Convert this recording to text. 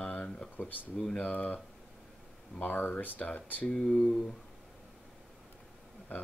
Eclipse Luna, Mars.2.